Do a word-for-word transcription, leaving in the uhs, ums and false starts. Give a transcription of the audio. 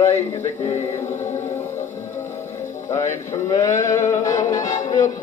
Reise gehen. Dein Schmerz wird.